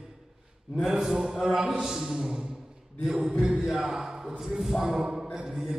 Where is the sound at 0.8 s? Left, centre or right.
Centre.